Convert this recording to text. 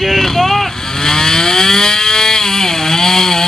25。